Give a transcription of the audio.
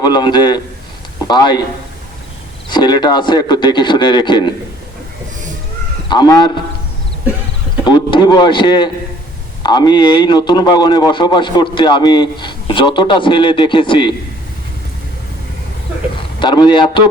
বললাম যে ভাই ছেলেটা আছে, একটু দেখে শুনে রেখেন। আমার বুদ্ধি বয়সে আমি এই নতুন বাগানে বসবাস করতে আমি যতটা ছেলে দেখেছি তার মধ্যে এত।